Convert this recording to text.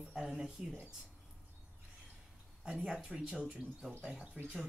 Eleanor Hewlett. And he had three children, or they had three children.